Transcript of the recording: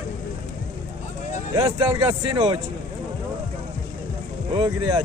Jeste li ga sinoć? Ugrijat.